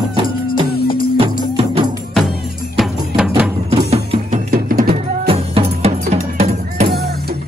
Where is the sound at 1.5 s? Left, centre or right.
Centre.